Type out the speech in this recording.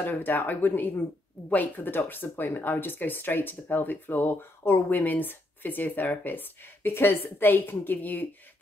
Of a doubt, I wouldn't even wait for the doctor's appointment. I would just go straight to the pelvic floor or a women's physiotherapist, because they can give you,